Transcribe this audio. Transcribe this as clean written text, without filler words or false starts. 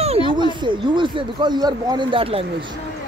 You will say because you are born in that language.